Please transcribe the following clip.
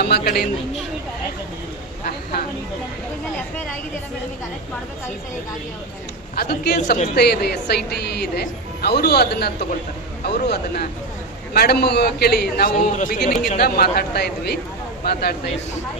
ನಮ್ಮ ಕಡೆಯಿಂದ. ಮೇಲೆ ಎಫ್ಐಆರ್ ಆಗಿದೆಯಲ್ಲ ಮೇಡಮ್, ಈಗ ಅರೆಸ್ಟ್ ಮಾಡಬೇಕಾಗಿತ್ತು ಈಗಾಗಲೇ ಅವ್ರ ಮೇಲೆ. ಅದಕ್ಕೆ ಸಂಸ್ಥೆ ಇದೆ, SIT ಇದೆ, ಅವರು ಅದನ್ನು ತಗೊಳ್ತಾರೆ. ಅವರು ಅದನ್ನು ಮೇಡಮ್ ಕೇಳಿ, ನಾವು ಬಿಗಿನಿಂಗಿಂದ ಮಾತಾಡ್ತಾ ಇದ್ವಿ.